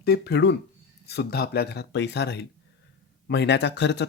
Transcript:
ते फेडून सुद्धा आपल्या घरात पैसा राहील. महिन्याचा खर्च.